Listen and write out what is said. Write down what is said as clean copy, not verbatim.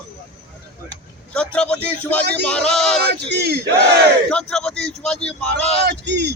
छत्रपती शिवाजी महाराज की, छत्रपती शिवाजी महाराज की.